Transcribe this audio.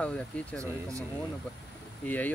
De aquí, chero, como es uno, pues. Y ellos.